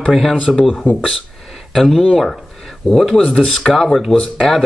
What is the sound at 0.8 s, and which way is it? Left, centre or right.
Speech, left.